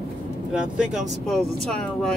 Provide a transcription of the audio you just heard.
And I think I'm supposed to turn right.